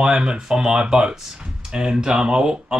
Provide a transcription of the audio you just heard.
Requirement for my boats. And I'm